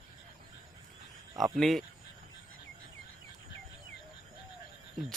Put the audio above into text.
আপনি।